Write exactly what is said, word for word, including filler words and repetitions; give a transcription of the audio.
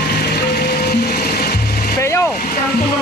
Beyo.